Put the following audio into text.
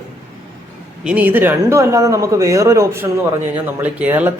ഇനി ഇത് രണ്ടും അല്ലാതെ നമുക്ക് വേറൊരു ഓപ്ഷൻ എന്ന് പറഞ്ഞു കഴിഞ്ഞാൽ നമ്മൾ കേരളത്തിൽ